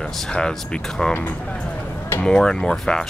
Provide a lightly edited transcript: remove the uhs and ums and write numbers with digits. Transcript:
Has become more and more fashionable.